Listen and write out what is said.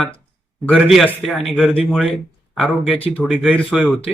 गर्दी असते आणि गर्दीमुळे आरोग्याची थोडी गैरसोय होते.